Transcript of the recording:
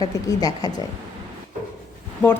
থেকেই দেখা যায়।